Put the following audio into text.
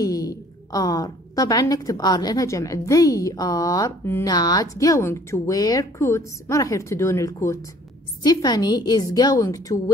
Are، طبعا نكتب are لأنها جمع. They are not going to wear coats، ما راح يرتدون ال coat. Stephanie is going to.